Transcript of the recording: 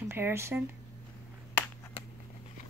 Comparison.